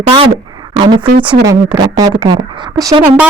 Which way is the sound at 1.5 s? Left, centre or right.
Centre.